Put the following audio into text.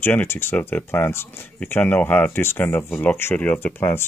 Genetics of the plants. We can now have this kind of luxury of the plants.